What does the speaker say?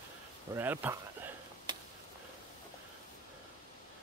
We're at a pond.